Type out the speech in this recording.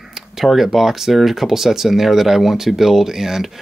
Target box. There's a couple sets in there that I want to build and